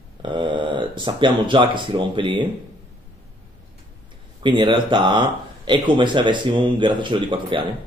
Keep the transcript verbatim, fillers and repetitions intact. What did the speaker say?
Eh, sappiamo già che si rompe lì, quindi in realtà è come se avessimo un grattacielo di quattro piani.